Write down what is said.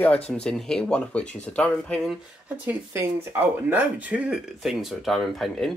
Items in here, one of which is a diamond painting, and two things, oh no, two things are a diamond painting.